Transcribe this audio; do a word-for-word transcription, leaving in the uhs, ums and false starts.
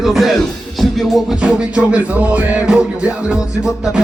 Do celu. Żywiołowy człowiek ciągle stoję w ogniu, wiatr w oczy podtapia.